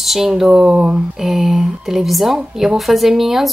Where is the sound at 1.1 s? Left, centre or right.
Centre.